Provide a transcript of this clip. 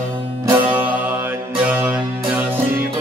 La, la, la, si.